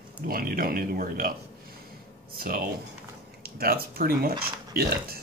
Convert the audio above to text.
The one you don't need to worry about. So that's pretty much it.